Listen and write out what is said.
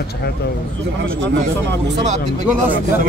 شحاته وحسام عبد المجيد.